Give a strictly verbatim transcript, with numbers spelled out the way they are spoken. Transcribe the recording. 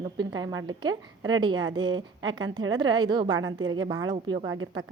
ಉಪ್ಪಿನಕಾಯಿ ಮಾಡಲಿಕ್ಕೆ ರೆಡಿಯಾದೆ. ಯಾಕಂತ ಹೇಳಿದ್ರೆ ಇದು ಬಾಣಂತಿಯರಿಗೆ ಭಾಳ ಉಪಯೋಗ ಆಗಿರ್ತಕ್ಕ.